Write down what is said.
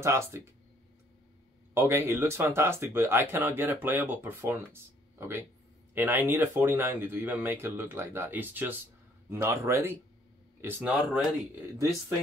Fantastic. Okay, it looks fantastic, but I cannot get a playable performance, okay? And I need a 4090 to even make it look like that. It's just not ready. It's not ready. This thing.